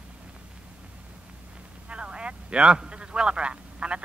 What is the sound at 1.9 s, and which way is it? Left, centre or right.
Speech, right.